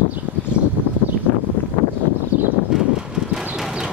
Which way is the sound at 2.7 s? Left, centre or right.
Centre.